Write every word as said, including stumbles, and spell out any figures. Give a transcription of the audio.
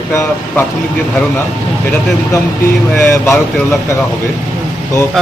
একটা প্রাথমিক যে ধারণা, এটাতে মোটামুটি বারো তেরো লাখ টাকা হবে। তো।